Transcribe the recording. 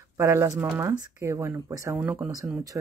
Para las mamás que, bueno, pues aún no conocen mucho.